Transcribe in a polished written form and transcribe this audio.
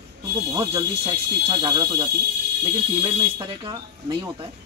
तो उनको बहुत जल्दी सेक्स की इच्छा जागृत हो जाती है, लेकिन फीमेल में इस तरह का नहीं होता है।